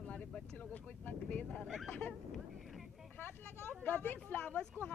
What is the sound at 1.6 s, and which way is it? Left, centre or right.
Speech, centre.